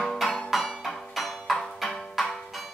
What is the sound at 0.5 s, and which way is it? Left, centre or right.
Music, centre.